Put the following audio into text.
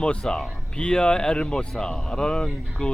비아 에르모사라는 그